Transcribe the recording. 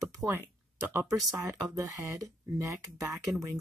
The point, the upper side of the head, neck, back, and wings.